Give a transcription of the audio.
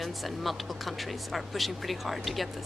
And multiple countries are pushing pretty hard to get this.